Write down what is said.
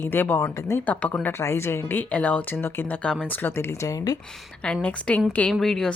ఇదే బాగుంటుంది. తప్పకుండా ట్రై చేయండి. ఎలా వచ్చిందో కింద కామెంట్స్లో తెలియజేయండి. అండ్ నెక్స్ట్ ఇంకేం వీడియోస్.